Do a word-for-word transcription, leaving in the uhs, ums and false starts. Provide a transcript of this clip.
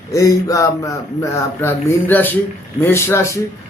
এই আপনার মীন রাশি, মেষ রাশি।